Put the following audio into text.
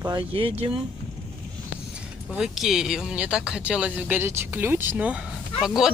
Поедем в Икею. Мне так хотелось в Горячий Ключ, но погода.